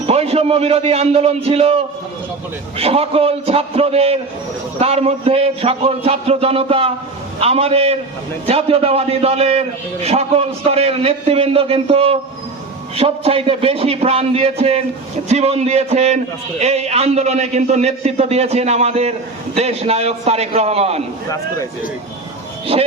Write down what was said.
বৈষম্য বিরোধী আন্দোলন ছিল সকল ছাত্রদের, তার মধ্যে সকল ছাত্র জনতা, আমাদের জাতীয়তাবাদী দলের সকল স্তরের নেতৃবৃন্দ কিন্তু সবচাইতে বেশি প্রাণ দিয়েছেন, জীবন দিয়েছেন। এই আন্দোলনে কিন্তু নেতৃত্ব দিয়েছেন আমাদের দেশ নায়ক তারেক রহমান।